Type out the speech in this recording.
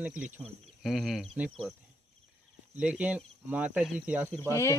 के लिए छोड़ दिए, नहीं फोड़ते हैं। लेकिन माता जी के आशीर्वाद से।